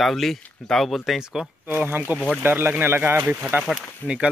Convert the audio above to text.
दाव बोलते हैं इसको। तो हमको बहुत डर लगने लगा, अभी फटाफट निकल।